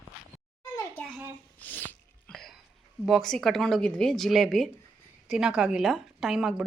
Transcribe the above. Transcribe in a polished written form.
ಬಾಕ್ಸಿಗೆ ಕಟ್ಕೊಂಡೋಗಿದ್ವಿ jalebi, ತಿನ್ನೋಕ್ಕಾಗಿಲ್ಲ, time ಆಗ್ಬಿಡ್ತು.